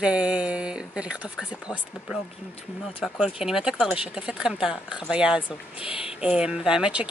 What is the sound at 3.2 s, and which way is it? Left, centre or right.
Speech, centre.